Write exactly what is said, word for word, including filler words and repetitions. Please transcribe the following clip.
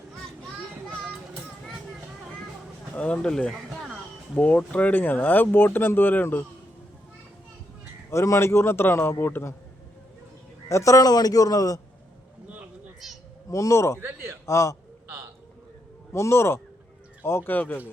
അത് കണ്ടില്ലേ, boat riding ആണ്. ആ ബോട്ടിന് എന്ത് വിലയുണ്ട്? ഒരു മണിക്കൂറിന് എത്രയാണോ ആ ബോട്ടിന്? എത്രയാണ് മണിക്കൂറിനത്? മുന്നൂറോ? ആ, മുന്നൂറോ? Okay okay okay.